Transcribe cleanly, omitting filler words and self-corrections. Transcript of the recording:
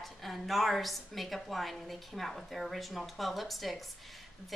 NARS makeup line, when they came out with their original 12 lipsticks,